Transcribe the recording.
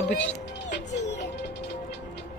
Обычно.